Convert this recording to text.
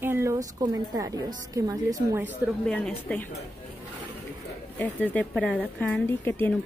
En los comentarios. ¿Qué más les muestro? Vean este. Este es de Prada Candy, que tiene un